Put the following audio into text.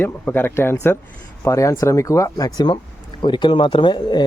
അപ്പോൾ correct answer പറയാൻ ശ്രമിക്കുക. മാക്സിമം ഒരിക്കൽ മാത്രമേ.